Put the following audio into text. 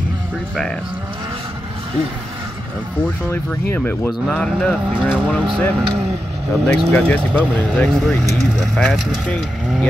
He's pretty fast. Ooh. Unfortunately for him, it was not enough. He ran a 107. Up next, we got Jesse Bowman in his X3. He's a fast machine. He